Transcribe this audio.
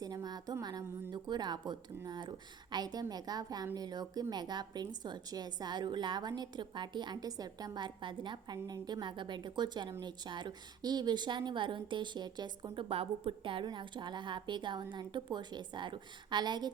సినిమాతో మన ముందుకు రాబోతున్నారు. అయితే మెగా ఫ్యామిలీలోకి మెగా ప్రిన్స్ వచ్చేసారు. లావణ్య త్రిపాఠి అంటే సెప్టెంబర్ 10న 12 మగబిడ్డకు జన్మనిచ్చారు. ఈ విషయాన్ని వరుణ్ తేజ్ షేర్ చేసుకుంటూ బాబు పుట్టాడు, నాకు చాలా హ్యాపీగా ఉందంటూ పోస్ట్ చేశారు. అలాగే.